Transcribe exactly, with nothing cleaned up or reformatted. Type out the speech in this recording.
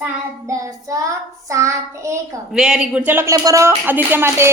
સાત દશક, સાત એકમ. વેરી ગુડ, ચલો ક્લેપ કરો આદિત્ય માટે.